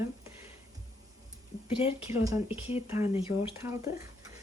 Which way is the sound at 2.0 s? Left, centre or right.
Centre.